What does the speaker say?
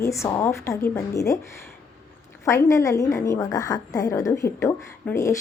ಸಾಫ್ಟಾಗಿ ಬಂದಿದೆ. ಫೈನಲಲ್ಲಿ ನಾನು ಇವಾಗ ಹಾಕ್ತಾ ಇರೋದು ಹಿಟ್ಟು ನೋಡಿ.